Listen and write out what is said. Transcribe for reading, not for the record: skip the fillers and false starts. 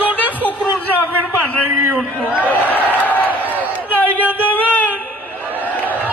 ফখরুল সাহেবের বাসায় গিয়ে উঠবো। জায়গা দেবেন?